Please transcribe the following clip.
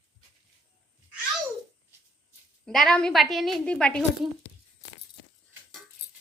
দাঁড়াও, আমি বাটি এনে দিই, বাটি ঘটি।